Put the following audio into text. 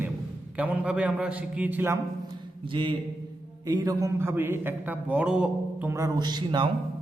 নেব। কেমনভাবে আমরা শিখিয়েছিলাম যে এই রকমভাবে একটা বড় তোমরা রশ্মি নাও।